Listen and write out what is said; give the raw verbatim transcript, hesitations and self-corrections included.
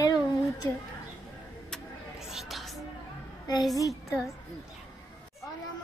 Quiero mucho. Besitos. Besitos. Hola.